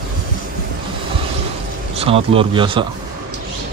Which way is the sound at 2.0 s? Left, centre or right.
Centre.